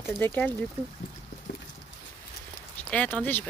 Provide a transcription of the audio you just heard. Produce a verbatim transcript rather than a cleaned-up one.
Ça décale du coup. Eh, attendez, j'ai pas.